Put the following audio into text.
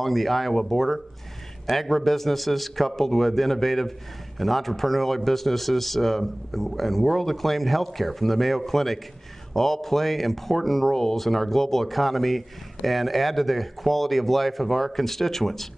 The Iowa border. Agribusinesses coupled with innovative and entrepreneurial businesses and world-acclaimed healthcare from the Mayo Clinic all play important roles in our global economy and add to the quality of life of our constituents.